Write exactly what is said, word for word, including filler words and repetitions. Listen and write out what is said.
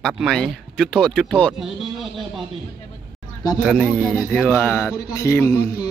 ปรับใหม่จุดโทษจุดโทษ ตอนนี้ถือว่าทีม